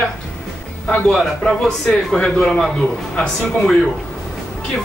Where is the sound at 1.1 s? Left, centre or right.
Centre.